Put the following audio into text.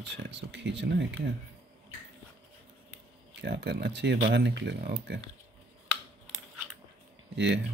अच्छा इसको खींचना है क्या, क्या करना? अच्छा ये बाहर निकलेगा, ओके। ये।